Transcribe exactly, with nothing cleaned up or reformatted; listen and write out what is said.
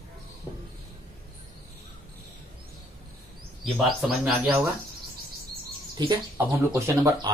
ये बात समझ में आ गया होगा, ठीक है। अब हम लोग क्वेश्चन नंबर।